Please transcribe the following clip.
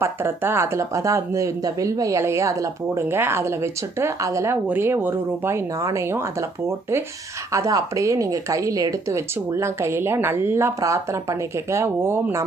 பத்திரத்தை அதில், அதாவது இந்த வில்வ இலையை அதில் போடுங்க. அதில் வச்சுட்டு அதில் ஒரே ஒரு ரூபாய் நாணயம் அதில் போட்டு அதை அப்படியே நீங்கள் கையில் எடுத்து வச்சு உள்ளங்கையில் நல்லா பிரார்த்தனை பண்ணிக்கோங்க. ஓம்.